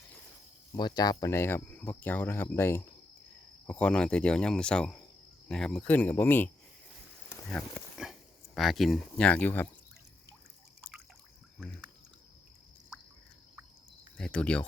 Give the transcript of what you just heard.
บ่จ้าบปานใดครับบ่แก้วนะครับ ได้ ปลาคอน้อยตัวเดียวยามมื้อเช้า นะครับมื้อคืนก็บ่มี นะครับ ปลากินยากอยู่ครับ ได้ตัวเดียว